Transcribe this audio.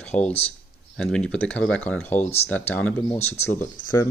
Holds, and when you put the cover back on, it holds that down a bit more, so it's a little bit firmer.